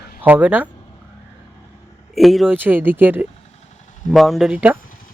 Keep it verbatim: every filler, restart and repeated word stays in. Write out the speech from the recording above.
হবে না। এই রয়েছে এদিকের বাউন্ডারিটা।